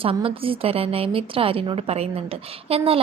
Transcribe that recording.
സമ്മതിച്ചു തരാനായി മിത്ര ആര്യനോട് പറയുന്നുണ്ട്. എന്നാൽ